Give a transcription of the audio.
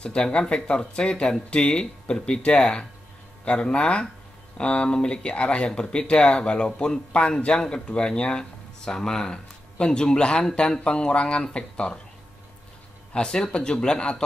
Sedangkan vektor C dan D berbeda karena memiliki arah yang berbeda walaupun panjang keduanya sama. Penjumlahan dan pengurangan vektor. Hasil penjumlahan atau